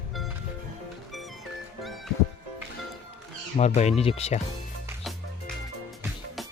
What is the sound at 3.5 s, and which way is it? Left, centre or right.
Speech, left.